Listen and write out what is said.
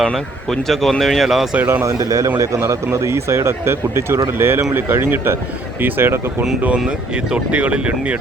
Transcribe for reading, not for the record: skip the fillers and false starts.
കൊഞ്ചൊക്കെ വന്നു കഴിഞ്ഞാൽ ആ സൈഡാണ് അതിന്റെ ലേലം വിളിയൊക്കെ നടക്കുന്നത്. ഈ സൈഡൊക്കെ കുട്ടിച്ചൂരയുടെ ലേലം വിളി കഴിഞ്ഞിട്ട് ഈ സൈഡൊക്കെ കൊണ്ടുവന്ന് ഈ തൊട്ടികളിൽ എണ്ണി.